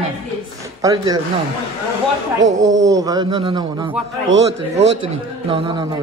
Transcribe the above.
Para de... Não. Eu vou atrás. Ô, vai, não, não, não, não. Ô, Tani, não, não, não, não.